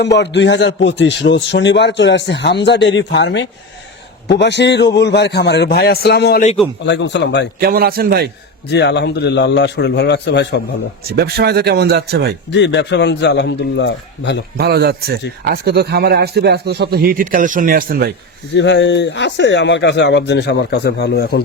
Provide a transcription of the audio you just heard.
November 2025 রোজ শনিবার চলে আসছে হামজা ডেয়ারি ফার্মে প্রবাসী রবুল ভাই খামারের। ভাই আসসালামু আলাইকুম। ওয়ালাইকুম সালাম ভাই। কেমন আছেন ভাই? জি আলহামদুলিল্লাহ, আল্লাহ শরীর ভালো রাখছে ভাই, সব ভালো। ব্যবসা বাণিজ্য কেমন যাচ্ছে ভাই? জি ব্যবসা বাণিজ্য আলহামদুলিল্লাহ ভালো। ভালো যাচ্ছে। আজকে তো খামারে আসছি ভাই, আজকে তো সব তো hit hit collection নিয়ে আসছেন ভাই। জি ভাই আছে আমার কাছে, আমার জিনিস আমার কাছে ভালো এখন।